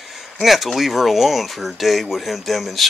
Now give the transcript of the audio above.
I'm gonna have to leave her alone for a day with him, them, and